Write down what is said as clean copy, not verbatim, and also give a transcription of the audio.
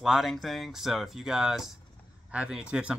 Lighting thing. So if you guys have any tips, I'm